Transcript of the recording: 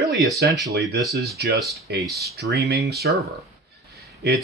Really, essentially, this is just a streaming server.